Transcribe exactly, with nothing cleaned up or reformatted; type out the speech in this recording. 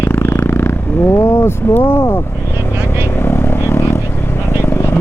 ಓ slow.